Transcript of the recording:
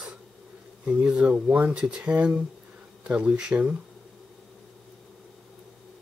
And use a 1 to 10 dilution.